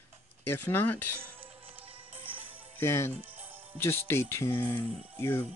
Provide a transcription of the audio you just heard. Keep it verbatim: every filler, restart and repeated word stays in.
If not, then just stay tuned. You.